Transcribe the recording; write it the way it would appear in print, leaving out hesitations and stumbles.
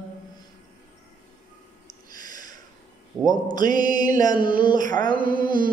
وقيل الحمد.